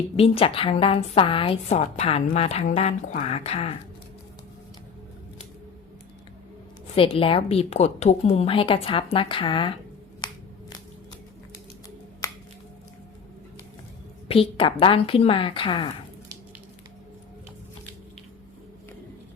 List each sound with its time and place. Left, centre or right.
0.2 s a woman's voice: left
6.9 s a woman's voice: left
14.3 s a woman's voice: left